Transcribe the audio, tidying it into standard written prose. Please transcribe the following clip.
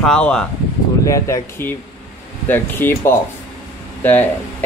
Power to let the key box, the.